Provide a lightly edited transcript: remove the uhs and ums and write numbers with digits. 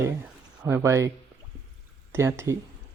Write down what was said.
અમે ભાઈ ત્યાંથી.